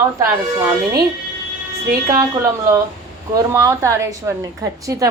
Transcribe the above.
అవతార స్వామిని శ్రీకాకుళంలో కూర్మావతారేశ్వరుని ఖచ్చితంగా.